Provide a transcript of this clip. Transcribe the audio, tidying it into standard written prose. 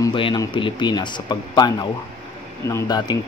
Bayan ng Pilipinas sa pagpanaw ng dating